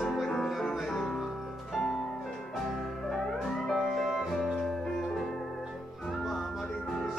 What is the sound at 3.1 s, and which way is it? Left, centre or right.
Music, centre.